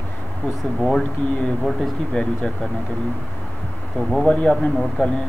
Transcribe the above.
उस वोल्टेज की value check करने के लिए, तो वो वाली आपने नोट कर लेनी।